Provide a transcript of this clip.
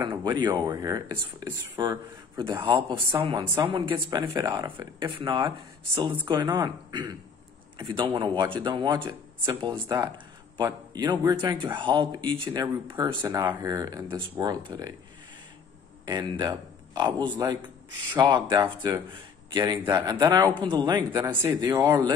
On a video over here, it's for the help of someone. Someone gets benefit out of it. If not, still it's going on. If you don't want to watch it, don't watch it. Simple as that. But you know, we're trying to help each and every person out here in this world today. And I was like shocked after getting that. And then I opened the link. Then I say they are.